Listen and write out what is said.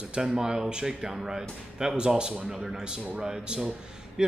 A 10-mile shakedown ride. That was also another nice little ride. So, you